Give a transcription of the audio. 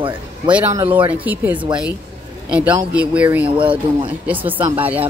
Wait on the Lord and keep his way, and don't get weary in well doing. This was somebody. I